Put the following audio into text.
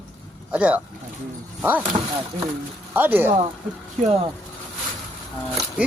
Ada tak? Ada. Ha? Ada. Ada? Wah, pecah.